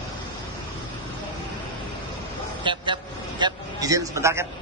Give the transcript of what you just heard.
Cap, Cap, Cap, izin sebentar, Cap.